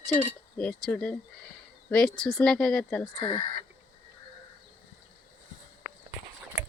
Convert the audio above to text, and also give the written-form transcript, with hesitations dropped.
చూడు, వేసి చూడు, వేసి చూసినాక తెలుస్తుంది.